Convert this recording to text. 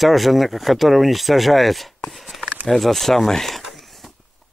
Тоже, который уничтожает этот самый.